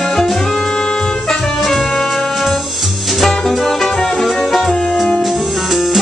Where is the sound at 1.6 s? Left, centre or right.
Centre.